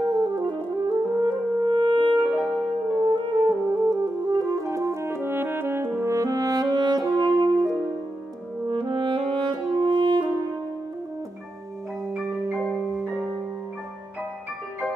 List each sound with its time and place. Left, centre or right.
0.0 s french horn: right
3.0 s music: right
8.6 s french horn: right
12.1 s music: centre